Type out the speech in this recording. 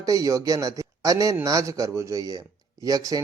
યોગ્ય નથી અને ના જ કરવું જોઈએ. યક્ષિણી.